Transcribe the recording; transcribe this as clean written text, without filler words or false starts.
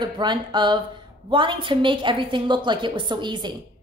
The brunt of wanting to make everything look like it was so easy.